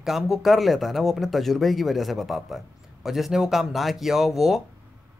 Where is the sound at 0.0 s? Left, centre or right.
Centre.